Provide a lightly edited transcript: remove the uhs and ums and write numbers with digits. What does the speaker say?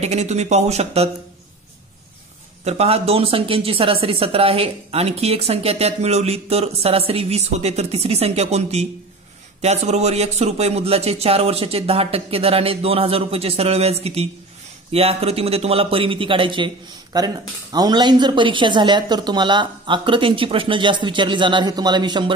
ठिकाणी तुम्ही पाहू शकतात. तर पहा, दोन संख्यांची सरासरी 17 आहे, आणखी एक संख्या त्यात मिळवली तर सरासरी 20 होते, तर तिसरी संख्या कोणती? त्याचबरोबर 1 रुपये मुदलाचे 4 वर्षाचे 10% दराने 2000 रुपयाचे सरळ व्याज किती? या आकृतीमध्ये तुम्हाला परिमिती काढायची आहे, कारण ऑनलाईन जर परीक्षा झाल्या तर तुम्हाला आकृत्यांची प्रश्न जास्त विचारले जाणार, हे तुम्हाला मी 100.